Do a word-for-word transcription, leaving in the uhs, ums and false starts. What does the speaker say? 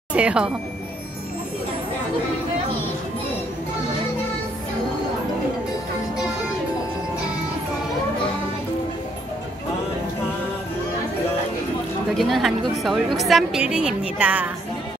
여기는 한국 서울 육삼 빌딩입니다.